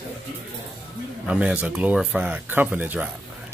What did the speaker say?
My man's a glorified company driver.